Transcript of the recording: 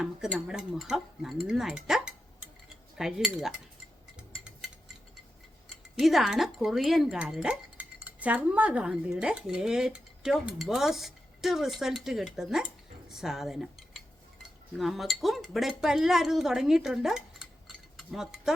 നമുക്ക് നമ്മുടെ മുഖം നന്നായിട്ട് കഴുകുക. ഇതാണ് കൊറിയൻകാരുടെ ചർമ്മകാന്തിയുടെ ഏറ്റവും ബെസ്റ്റ് റിസൾട്ട് കിട്ടുന്ന സാധനം. നമുക്കും ഇവിടെ ഇപ്പം എല്ലാവരും ഇത് തുടങ്ങിയിട്ടുണ്ട്. മൊത്തം.